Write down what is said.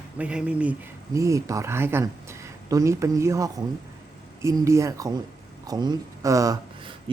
ไม่ใช่ไม่มีนี่ต่อท้ายกัน ตัวนี้เป็นยี่ห้อของ อินเดียของ